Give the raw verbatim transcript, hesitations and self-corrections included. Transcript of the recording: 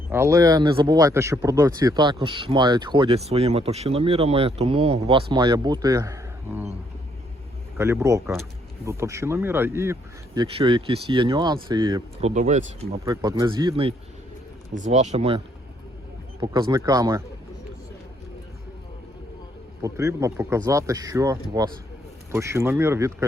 Але не забувайте, що продавці також мають ходять своїми товщиномірами, тому у вас має бути м, калібровка до товщиноміра. І якщо якісь є нюанси, і продавець, наприклад, не згідний з вашими показниками, потрібно показати, що у вас товщиномір.